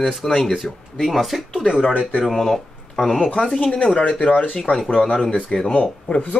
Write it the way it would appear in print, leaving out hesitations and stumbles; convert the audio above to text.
ね、少ないんですよ。で、今セットで売られてるもの、もう完成品でね、売られてる RC カーにこれはなるんですけれども、これ付属